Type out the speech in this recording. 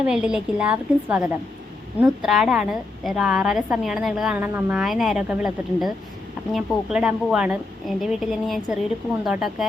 വേൾഡിലേക്ക് എല്ലാവർക്കും സ്വാഗതം. ഇന്ന് ഉത്രാടാണ്. ഒരു 6:30 സമയമാണ്. നിങ്ങൾ കാണണം, നന്നായി നേരമൊക്കെ വെളുത്തിട്ടുണ്ട്. അപ്പം ഞാൻ പൂക്കളിടാൻ പോവാണ്. എന്റെ വീട്ടിൽ തന്നെ ഞാൻ ചെറിയൊരു പൂന്തോട്ടമൊക്കെ